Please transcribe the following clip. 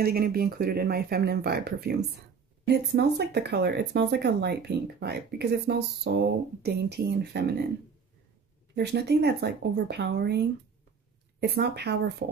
Going to be included in my feminine vibe perfumes. And it smells like the color. It smells like a light pink vibe because it smells so dainty and feminine. There's nothing that's like overpowering. It's not powerful.